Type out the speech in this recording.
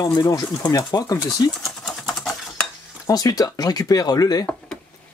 On mélange une première fois comme ceci. Ensuite, je récupère le lait.